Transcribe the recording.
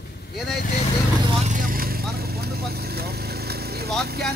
ఏదైతే దేవుని వాక్యం మనకు పొందుపరిచిందో ఈ వాక్యాన్ని.